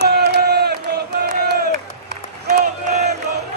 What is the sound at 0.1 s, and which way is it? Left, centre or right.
Crowd, right.